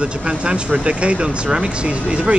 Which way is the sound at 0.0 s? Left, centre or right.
Right.